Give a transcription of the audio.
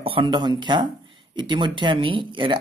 অখণ্ড সংখ্যা। ইতিমধ্যে আমি ইয়াৰ।